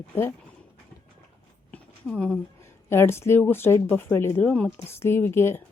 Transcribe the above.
ಎರಡು ಸ್ಲೀವ್ಗೂ straight buff ಹೇಳಿದರು ಮತ್ತು ಸ್ಲೀವ್ಗೆ.